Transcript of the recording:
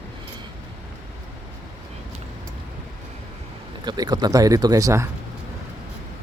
Ikot-ikot na tayo dito guys ha.